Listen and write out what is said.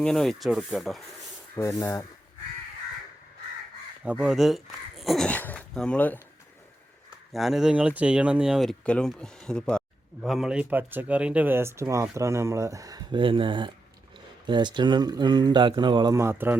ഇങ്ങനെ ഒഴിച്ചു കൊടുക്കുക കേട്ടോ. പിന്നെ അപ്പോൾ അത് ഞാനിത് നിങ്ങൾ ചെയ്യണമെന്ന് ഞാൻ ഒരിക്കലും ഇത് അപ്പോൾ നമ്മൾ ഈ പച്ചക്കറീന്റെ വേസ്റ്റ് മാത്രമാണ് നമ്മളെ പിന്നെ വേസ്റ്റ് ഉണ്ടാക്കുന്ന വളം മാത്രമാണ്.